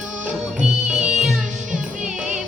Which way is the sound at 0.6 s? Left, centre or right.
Centre.